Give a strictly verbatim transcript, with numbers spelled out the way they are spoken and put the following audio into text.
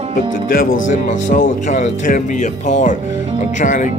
But the devil's in my soul and trying to tear me apart. I'm trying to